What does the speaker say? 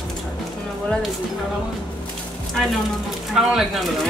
Una bola de hielo. Ay, no, no, no. I don't like none of them.